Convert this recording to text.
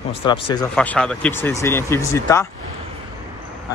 Vou mostrar pra vocês a fachada aqui, pra vocês irem aqui visitar.